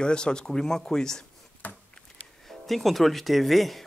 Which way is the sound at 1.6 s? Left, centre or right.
Left.